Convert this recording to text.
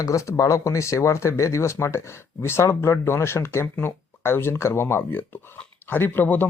ગ્રસ્ત બાળકોની સેવાર્થે 2 દિવસ માટે વિશાળ બ્લડ ડોનેશન કેમ્પનું આયોજન કરવામાં આવ્યું હતું. હરિપ્રબોધમ.